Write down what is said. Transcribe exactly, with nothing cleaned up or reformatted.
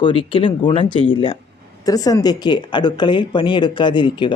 ഒരിക്കലും ഗുണം ചെയ്യില്ല. ത്രിസന്ധ്യയ്ക്ക് അടുക്കളയിൽ പണിയെടുക്കാതിരിക്കുക.